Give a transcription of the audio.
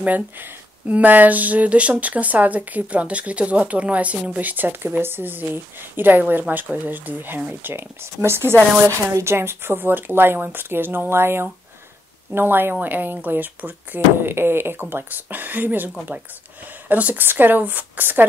Mas deixou-me descansada que, pronto, a escrita do autor não é assim um bicho de sete cabeças e irei ler mais coisas de Henry James. Mas se quiserem ler Henry James, por favor, leiam em português, não leiam em inglês, porque é complexo, é mesmo complexo. A não ser que se queira.